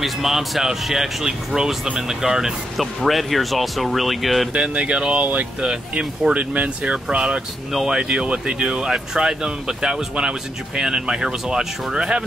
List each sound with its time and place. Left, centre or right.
0.0 s speech: centre
4.6 s speech: right